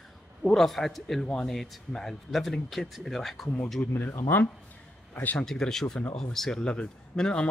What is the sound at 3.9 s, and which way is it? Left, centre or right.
Speech, left.